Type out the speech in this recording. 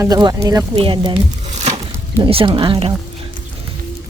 Gawa nila Kuya Dan nung isang araw.